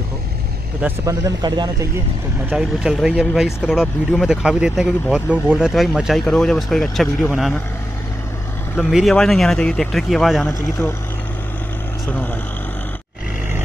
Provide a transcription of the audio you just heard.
देखो तो 10 से 15 दिन में कट जाना चाहिए। तो मचाई वो चल रही है अभी भाई, इसका थोड़ा वीडियो में दिखा भी देते हैं क्योंकि बहुत लोग बोल रहे थे भाई मचाई करो जब उसको एक अच्छा वीडियो बनाना, मतलब मेरी आवाज़ नहीं आना चाहिए, ट्रैक्टर की आवाज़ आना चाहिए। तो सुनो भाई।